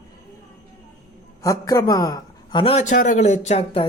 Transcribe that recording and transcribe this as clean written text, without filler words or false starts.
ಅಕ್ರಮ ಅನಾಚಾರಗಳು ಹೆಚ್ಚಾಗ್ತಾ.